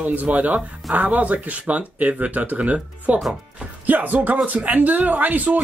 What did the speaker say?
Und so weiter. Aber seid gespannt, er wird da drinne vorkommen. Ja, so kommen wir zum Ende. Eigentlich so.